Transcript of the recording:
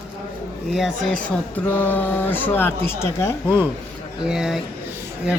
এই আছে 1738 টাকা।